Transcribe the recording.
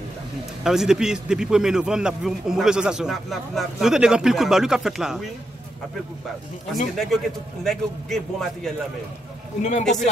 Sa vle di depi premye novanm n ap viv yon move sansasyon. Nou tande gen anpil kout bal wi k ap fèt la. Wi, anpil kout bal. Paske nèg yo gen tout, nèg yo gen bon materyèl nan men yo. Nou menm.